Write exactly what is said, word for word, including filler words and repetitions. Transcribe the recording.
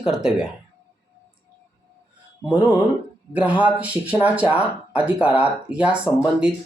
कर्तव्य आहे. म्हणून ग्राहक शिक्षणाच्या अधिकारात या संबंधित.